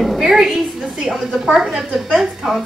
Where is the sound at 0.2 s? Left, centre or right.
Centre.